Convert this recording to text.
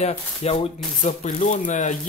Я запыленная.